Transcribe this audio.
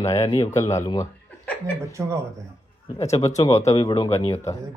नहाया नहीं, अब कल नहा लूँगा। नहीं, बच्चों का होता है। अच्छा, बच्चों का होता है, अभी बड़ों का नहीं होता।